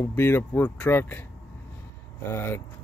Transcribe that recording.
Beat up work truck.